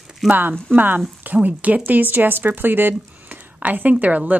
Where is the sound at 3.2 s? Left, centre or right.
Right.